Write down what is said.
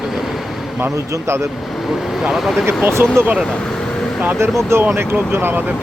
যাবে। মানুষজন তাদের, যারা তাদেরকে পছন্দ করে না, তাদের মধ্যেও অনেক লোকজন আমাদের।